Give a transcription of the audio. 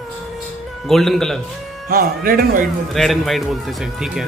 Golden colour. हाँ, red and white बोलते हैं। Red and white बोलते हैं, ठीक है।